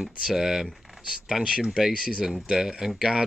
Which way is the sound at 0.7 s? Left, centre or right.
Centre.